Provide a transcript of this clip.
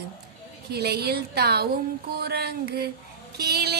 கிளையில் தாவும் குரங்கு கீழே.